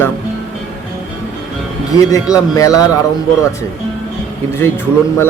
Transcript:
গিয়ে দেখলাম মেলার আড়ম্বর আছে, কিন্তু সেই ঝুলন মেলা।